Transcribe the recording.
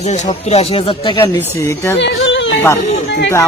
যে 70-80 হাজার টাকা নিচ্ছে এটা বাদ, কিন্তু।